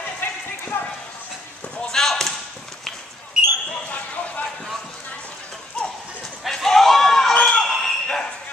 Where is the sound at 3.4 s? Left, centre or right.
Centre.